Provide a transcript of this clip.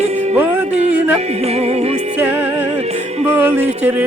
води нап'юся, болить.